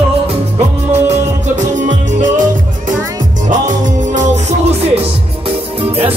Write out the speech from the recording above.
Como louco tomando. Oh, não sou vocês.